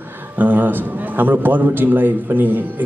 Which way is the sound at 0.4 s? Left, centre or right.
Right.